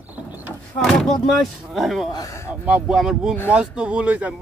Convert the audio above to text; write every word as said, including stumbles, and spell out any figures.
শালা বদমাশ। আমার মস্ত ভুল হয়েছে।